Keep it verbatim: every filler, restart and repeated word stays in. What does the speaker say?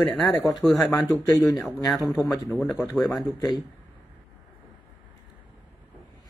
អ្នកណាដែលគាត់ធ្វើឲ្យបានជោគជ័យ ដោយអ្នកឧកញ៉ាធំធំមួយចំនួនដែលគាត់ធ្វើឲ្យបានជោគជ័យ។